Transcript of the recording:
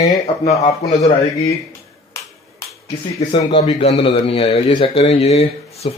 अपना आपको नजर आएगी, किसी किस्म का भी गंद नजर नहीं आएगा। ये चेक करें, ये।